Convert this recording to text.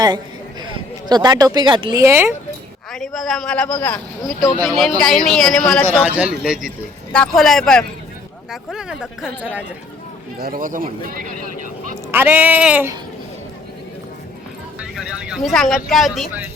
स्वतः टोपी घातली आहे आणि बघा मला, बघा, मी टोपी नाही, काही नाही आणि मला टोपी राजा लिहिलंय तिथे. दाखवलाय पण दाखवला ना दख्खनचा राजा. दरवाजा म्हणलं. अरे, मी सांगत काय होती?